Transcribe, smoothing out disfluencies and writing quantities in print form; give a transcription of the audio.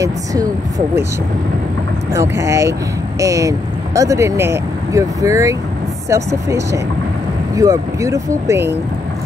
Into fruition. Okay? And other than that, you're very self-sufficient. You're a beautiful being.